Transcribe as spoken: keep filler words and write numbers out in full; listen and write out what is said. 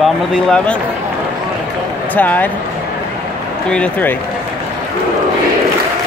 Bottom of the eleventh, tied three to three.